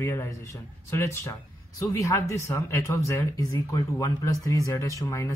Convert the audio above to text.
Realization. So let's start. So we have this sum h of z is equal to 1 plus 3 z raised to minus.